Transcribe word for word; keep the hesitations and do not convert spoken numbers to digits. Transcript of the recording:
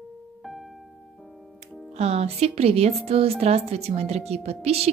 Всех приветствую! Здравствуйте, мои дорогие подписчики!